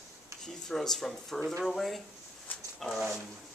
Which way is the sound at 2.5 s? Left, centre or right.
Left.